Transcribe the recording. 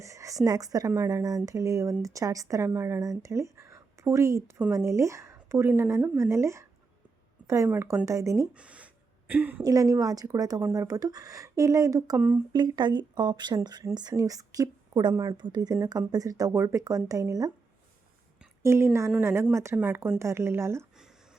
Snacks ಥರ ಮಾಡೋಣ ಅಂಥೇಳಿ, ಒಂದು ಚಾಟ್ಸ್ ಥರ ಮಾಡೋಣ ಅಂಥೇಳಿ ಪೂರಿ ಇತ್ತು ಮನೇಲಿ. ಪೂರಿನ ನಾನು ಮನೇಲೇ ಫ್ರೈ ಮಾಡ್ಕೊತಾ ಇದ್ದೀನಿ. ಇಲ್ಲ ನೀವು ಆಚೆ ಕೂಡ ತೊಗೊಂಡು ಬರ್ಬೋದು. ಇಲ್ಲ ಇದು ಕಂಪ್ಲೀಟಾಗಿ ಆಪ್ಷನ್ ಫ್ರೆಂಡ್ಸ್, ನೀವು ಸ್ಕಿಪ್ ಕೂಡ ಮಾಡ್ಬೋದು. ಇದನ್ನು ಕಂಪಲ್ಸರಿ ತೊಗೊಳ್ಬೇಕು ಅಂತ ಏನಿಲ್ಲ. ಇಲ್ಲಿ ನಾನು ನನಗೆ ಮಾತ್ರ ಮಾಡ್ಕೊತಾ ಇರಲಿಲ್ಲ ಅಲ್ಲ.